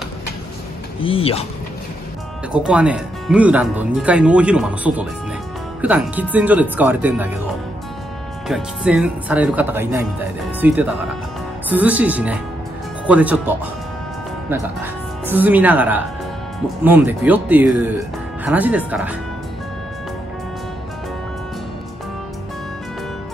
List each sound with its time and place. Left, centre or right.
1.0 s speech: centre
2.5 s speech: centre
8.5 s speech: centre